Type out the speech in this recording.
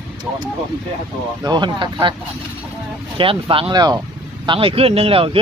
โดน โดนแท้ตัว โดนคักๆ แค้นฝังแล้ว ฝังไว้คืนนึงแล้ว ค